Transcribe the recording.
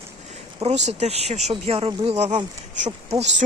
Просите ще, щоб я робила вам, щоб по всьому.